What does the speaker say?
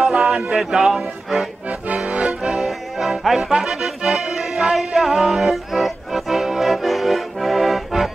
Al aan de dans. Hij pakte zijn stokken bij de hand.